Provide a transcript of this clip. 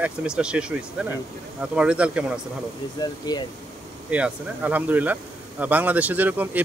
এক সেমিস্টার শেষ হয়েছে, তাই না? তোমার রেজাল্ট কেমন আছে? ভালো রেজাল্ট এ আছে না? আলহামদুলিল্লাহ। বাংলাদেশে যেরকম এ।